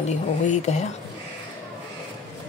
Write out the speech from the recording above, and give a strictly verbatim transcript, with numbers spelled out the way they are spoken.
हो ही गया।